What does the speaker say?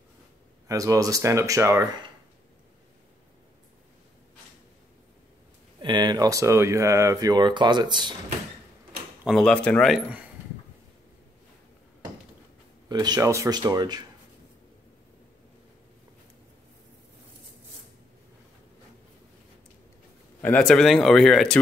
as well as a stand-up shower. And also you have your closets on the left and right with shelves for storage. And that's everything over here at 2.